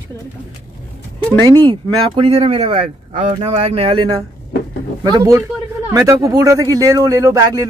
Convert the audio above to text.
नहीं नहीं, मैं आपको नहीं दे रहा मेरा बैग, आप अपना बैग नया लेना। मैं तो आपको बोल रहा था कि ले लो ले लो बैग ले।